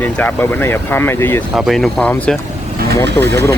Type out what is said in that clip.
ચા બા બનાવીએ, ફાર્મે જઈએ. આ ભાઈનું ફાર્મ છે મોટું જબરું.